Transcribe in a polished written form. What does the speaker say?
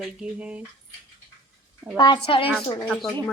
ગયું છે. પાછળ આ પગમાં.